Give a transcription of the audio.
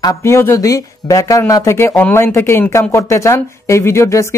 আপনিও যদি বেকার না থেকে অনলাইন থেকে ইনকাম করতে চান, এই ভিডিও।